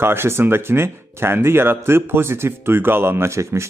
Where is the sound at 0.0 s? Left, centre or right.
Right.